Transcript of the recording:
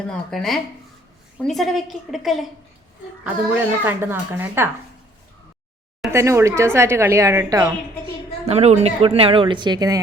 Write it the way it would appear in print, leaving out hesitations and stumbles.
നോക്കണേ. ഉണ്ണീസടെ വെക്കി എടുക്കല്ലേ, അതും കൂടെ ഒന്ന് കണ്ടു നോക്കണേ കേട്ടോ. തന്നെ ഒളിച്ചോസാറ്റ് കളിയാണ് കേട്ടോ. നമ്മുടെ ഉണ്ണിക്കൂട്ടനെ അവിടെ ഒളിച്ചേക്കുന്നത്.